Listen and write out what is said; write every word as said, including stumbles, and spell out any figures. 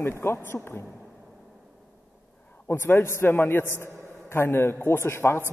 Mit Gott zu bringen. Und selbst wenn man jetzt keine große Schwarz